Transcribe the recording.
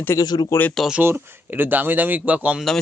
থেকে শুরু করে তসর, একটু দামি দামি বা কম দামি।